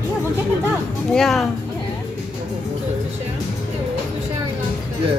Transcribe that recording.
Yeah, we'll get it done. Yeah. Yeah. To share? Yeah, we're sharing last. Yeah.